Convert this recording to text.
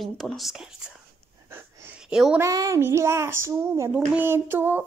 Non scherzo. E ora mi rilasso, mi addormento.